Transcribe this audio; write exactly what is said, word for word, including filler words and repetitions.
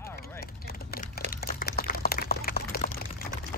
All right.